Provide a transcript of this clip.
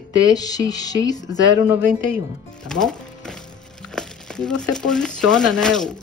TXX091, tá bom? E você posiciona, né,